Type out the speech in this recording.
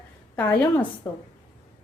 कायम असतो.